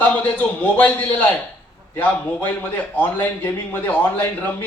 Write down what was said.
हातामध्ये जो मोबाईल दिलेला आहे, त्या मोबाईलमध्ये ऑनलाईन गेमिंग मध्ये, ऑनलाईन रम्मी.